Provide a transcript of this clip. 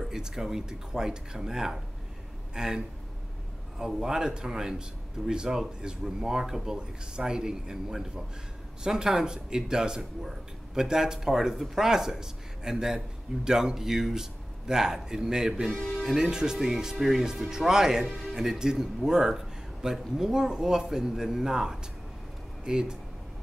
It's going to quite come out. And a lot of times the result is remarkable, exciting, and wonderful. Sometimes it doesn't work, but that's part of the process, and that you don't use that. It may have been an interesting experience to try it, and it didn't work, but more often than not, it